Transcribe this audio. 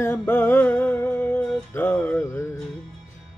Remember, darling,